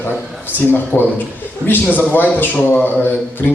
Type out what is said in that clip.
Так, в стінах коледжу. Більше не забувайте, що крім